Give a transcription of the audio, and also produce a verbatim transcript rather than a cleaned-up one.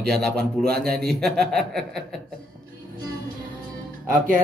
Bagian delapan puluhannya ini. Oke.